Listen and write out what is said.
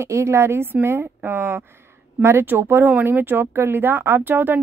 एक लारीस मैं मारे चॉपर हो वणी में चॉप कर लीधा। आप चाहो तो।